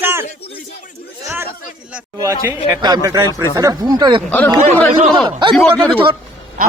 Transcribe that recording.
আছে একটা under trial prisoner.